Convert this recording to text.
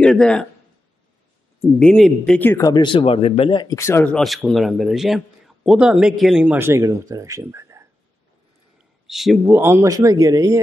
Bir de Beni Bekir kabilesi vardı böyle. İkisi arası açık bunların böylece. O da Mekke'nin himayesine girdi muhtemelen şimdi böyle. Şimdi bu anlaşma gereği.